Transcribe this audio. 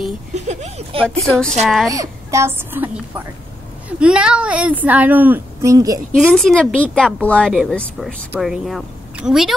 But so sad. That's the funny part. Now it's, I don't think it's. You can see the beak, that blood it was splurting out. We don't.